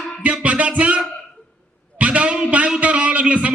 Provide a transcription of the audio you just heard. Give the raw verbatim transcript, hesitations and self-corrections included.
त्या पदाचा पदावरून पाय उतार व्हावं लागलं.